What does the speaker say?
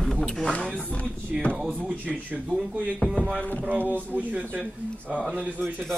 Його форму і суть, озвучуючи думку, яку ми маємо право озвучувати, аналізуючи.